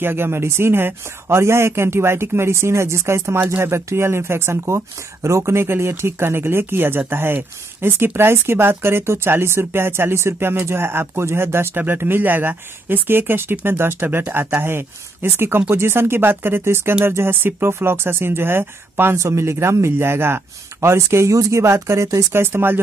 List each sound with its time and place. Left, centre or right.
0.0 s speech: right
19.1 s speech: right
21.3 s speech: right
22.3 s speech: right